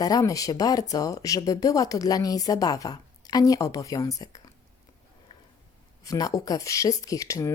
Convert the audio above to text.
Staramy się bardzo, żeby była to dla niej zabawa, a nie obowiązek. W naukę wszystkich czynności.